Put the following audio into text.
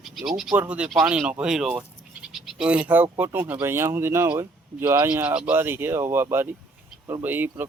કે ઉપર સુધી પાણીનો ભર્યો હોય, તો એ સાવ ખોટું છે ભાઈ, અહીંયા સુધી ના હોય. જો અહીંયા આ બારી છે, હવા બારી, બરોબર, એ.